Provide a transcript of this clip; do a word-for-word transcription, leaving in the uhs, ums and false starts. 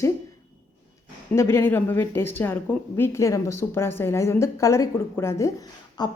இந்த பிரியாணி ரொம்பவே டேஸ்டியாக இருக்கும். வீட்டிலே ரொம்ப சூப்பராக செய்யலாம். இது வந்து கலரி கொடுக்கக்கூடாது.